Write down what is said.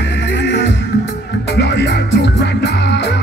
Loyal to brother.